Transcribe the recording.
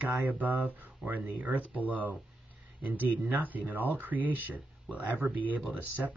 Sky above or in the earth below. Indeed, nothing in all creation will ever be able to separate.